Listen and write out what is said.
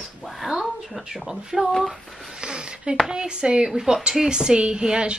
Well, try not to drop on the floor. Okay, so we've got 2C here, as you